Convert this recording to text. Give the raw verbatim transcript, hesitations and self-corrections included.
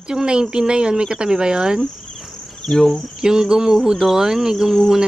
Yung nineteen na yun, may katabi ba yun? Yung? Yung gumuho doon, may gumuho na.